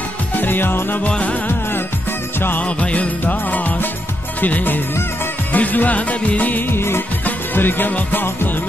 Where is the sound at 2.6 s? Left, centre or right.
Left.